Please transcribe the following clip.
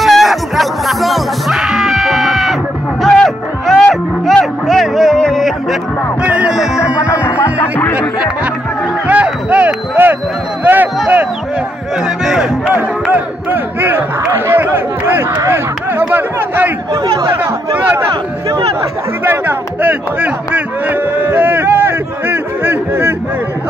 Produções.